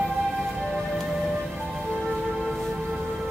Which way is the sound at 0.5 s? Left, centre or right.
Centre.